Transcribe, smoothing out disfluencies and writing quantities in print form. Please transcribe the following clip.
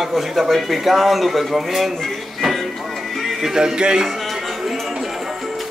Una cosita para ir picando, para ir comiendo. Aquí está el cake.